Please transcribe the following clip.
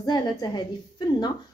غزاله هذه فنه.